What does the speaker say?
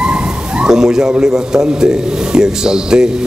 Como ya hablé bastante y exalté